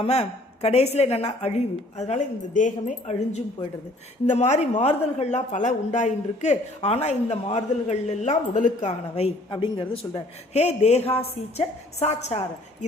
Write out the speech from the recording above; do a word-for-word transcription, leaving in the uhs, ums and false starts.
கடைசியில் என்னென்னா அழிவு. அதனால இந்த தேகமே அழிஞ்சும் போயிடுறது. இந்த மாதிரி மாறுதல்கள்லாம் பல உண்டாயின்னு இருக்கு. ஆனால் இந்த மாறுதல்கள் எல்லாம் உடலுக்கானவை அப்படிங்கிறது சொல்றார். ஹே தேகா சீச்ச சாச்சார.